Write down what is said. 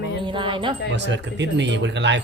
บ่มีลายเนาะ บ่เสิร์ชก็ติดหนี้เพิ่นก็หลาย